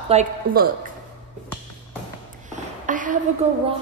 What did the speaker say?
Like, look, I have a garage.